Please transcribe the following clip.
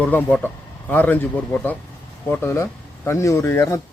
போர் தான் போட்டோம். 6 இன்ச்சு போர் போட்டோம். போட்டதில் தண்ணி ஒரு 200.